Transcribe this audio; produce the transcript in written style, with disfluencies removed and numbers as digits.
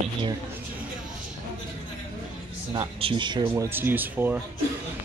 Here. Not too sure what it's used for.